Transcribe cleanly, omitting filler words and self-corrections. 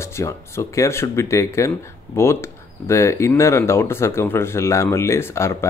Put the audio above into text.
So care should be taken, both the inner and the outer circumferential lamellae are